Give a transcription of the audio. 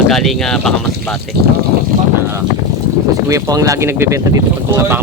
Galing baka Masbate. Si Kuya po ang lagi nagbebenta dito pag mga baka.